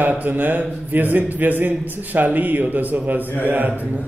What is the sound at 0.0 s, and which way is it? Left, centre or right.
A man's voice, right.